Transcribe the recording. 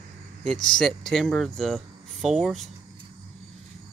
It's September the 4th.